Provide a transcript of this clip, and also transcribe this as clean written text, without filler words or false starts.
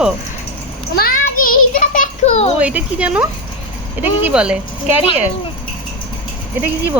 মা, আগে এইটা দেখো। ও, এটা কি জানো? এটা কি কি বলে? ক্যারিয়ার। এটা কি কি?